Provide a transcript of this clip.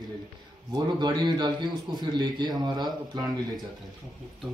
वो लोग गाड़ी में डाल के उसको फिर लेके हमारा प्लांट में ले जाता है।